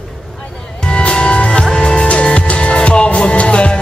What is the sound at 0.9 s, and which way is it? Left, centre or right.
Music, left.